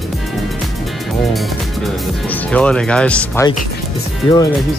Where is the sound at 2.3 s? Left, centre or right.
Centre.